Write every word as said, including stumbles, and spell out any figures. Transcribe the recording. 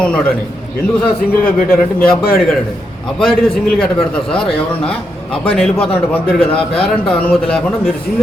ఉన్నాడని. ఎందుకు సార్ సింగిల్గా పెట్టారంటే మీ అబ్బాయి అడిగాడండి. అబ్బాయి అడిగితే సింగిల్గా ఎట్ట పెడతారు సార్ ఎవరన్నా? అబ్బాయిని వెళ్ళిపోతానంటే పంపారు కదా, పేరెంట్ అనుమతి లేకుండా మీరు సింగిల్.